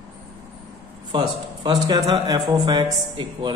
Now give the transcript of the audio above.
First क्या था, f of x equal.